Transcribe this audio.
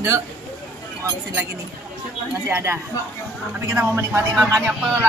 Dek, mau habisin lagi nih. Masih ada. Tapi kita mau menikmati makannya pelan.